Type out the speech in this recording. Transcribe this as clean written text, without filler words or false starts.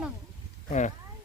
เออ